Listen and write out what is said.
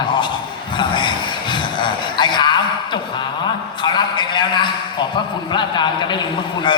อ๋อ ไอ้ขาว เจ้าขา เขารับเองแล้วนะ ขอบพระคุณพระอาจารย์จะไม่ลืมพระคุณ